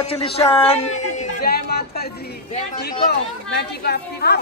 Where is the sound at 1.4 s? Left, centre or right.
Left.